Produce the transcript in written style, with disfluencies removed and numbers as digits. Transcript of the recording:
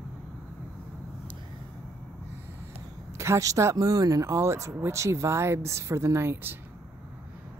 Catch that moon and all its witchy vibes for the night.